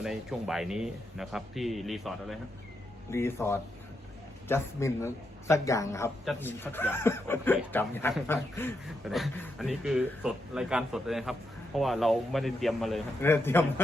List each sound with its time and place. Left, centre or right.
0.0 s a man's voice: centre